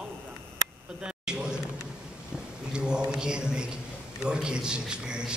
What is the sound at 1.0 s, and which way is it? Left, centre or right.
Speech, centre.